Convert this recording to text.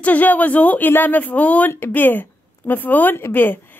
نتجاوزه إلى مفعول به، مفعول به.